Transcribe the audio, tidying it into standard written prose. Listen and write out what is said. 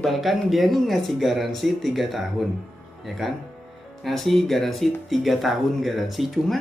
Bahkan dia nih ngasih garansi 3 tahun, ya kan? Ngasih garansi 3 tahun garansi, cuman